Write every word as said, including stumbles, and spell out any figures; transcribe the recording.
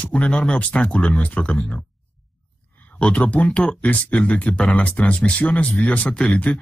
Un enorme obstáculo en nuestro camino. Otro punto es el de que para las transmisiones vía satélite.